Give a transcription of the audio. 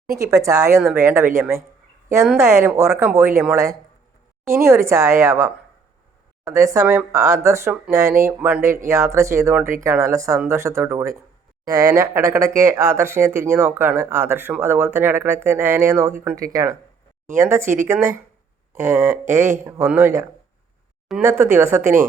എനിക്കിപ്പോൾ ചായയൊന്നും വേണ്ട വല്യമ്മേ, എന്തായാലും ഉറക്കം പോയില്ലേ മോളെ, ഇനിയൊരു ചായയാവാം. അതേസമയം ആദർശും നയനയും വണ്ടിയിൽ യാത്ര ചെയ്തുകൊണ്ടിരിക്കുകയാണ് നല്ല സന്തോഷത്തോടു കൂടി. നയന ഇടയ്ക്കിടയ്ക്ക് ആദർശിനെ തിരിഞ്ഞു നോക്കുകയാണ്. ആദർശും അതുപോലെ തന്നെ ഇടയ്ക്കിടയ്ക്ക് നയനയെ നോക്കിക്കൊണ്ടിരിക്കുകയാണ്. നീ എന്താ ചിരിക്കുന്നേ? ഏയ് ഒന്നുമില്ല. ഇന്നത്തെ ദിവസത്തിന്.